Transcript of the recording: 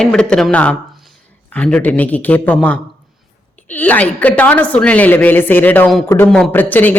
பயன்படுத்தணும்னா ஆண்டவர்ட்ட இன்னைக்கு கேட்போமா? எல்லா இக்கட்டான சூழ்நிலையில வேலை செய்யற இடம், குடும்பம், பிரச்சனைகள்.